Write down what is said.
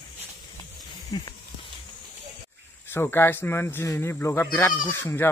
स' गाइसमोन, दिनैनि ब्लगा बिराद गुसुं जाबाय।